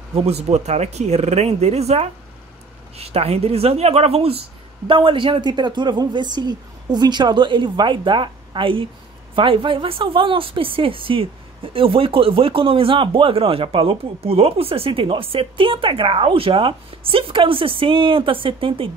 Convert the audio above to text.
Vamos botar aqui, renderizar. Está renderizando. E agora vamos dar uma olhadinha na temperatura. Vamos ver se o ventilador ele vai dar aí. Vai salvar o nosso PC. Se eu vou economizar uma boa grana. Já pulou pro 69, 70 graus já. Se ficar no 60, 70.